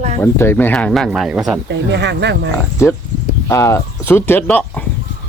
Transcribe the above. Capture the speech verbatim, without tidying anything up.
ขวัญใจไม่ห่างนั่งใหม่ว่าสั่น ใจแม่ห่างนั่งมา เจ็ดอ่าศูนย์เจ็ดเนาะ